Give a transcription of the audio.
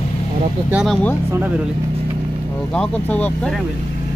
और आपका क्या नाम हुआ? सोंडा बिरोली। और गांव कौन सा हुआ आपका?